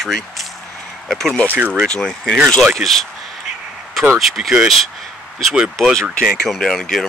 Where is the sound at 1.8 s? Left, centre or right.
Centre.